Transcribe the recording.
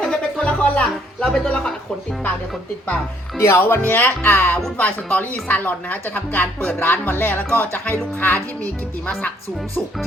จะเป็นตัวละครหลัก เราเป็นตัวละครขนติดปากเดี๋ยวขนติดปาก เดี๋ยววันนี้วุ่นวายสตอรี่ซาลอนนะฮะจะทำการเปิดร้านวันแรกแล้วก็จะให้ลูกค้าที่มีกิตติมศักดิ์สูงสุด